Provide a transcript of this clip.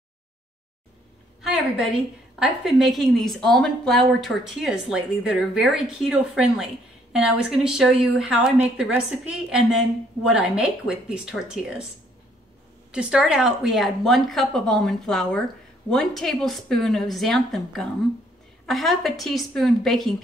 Hi everybody. I've been making these almond flour tortillas lately that are very keto friendly, and I was going to show you how I make the recipe and then what I make with these tortillas. To start out, we add 1 cup of almond flour, 1 tablespoon of xanthan gum, a half a teaspoon baking